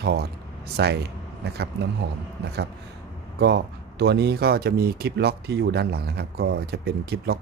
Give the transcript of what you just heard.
ถอดใส่นะครับน้ำหอมนะครับ ก็ตัวนี้ก็จะมีคลิปล็อกที่อยู่ด้านหลังนะครับ ก็จะเป็นคลิปล็อก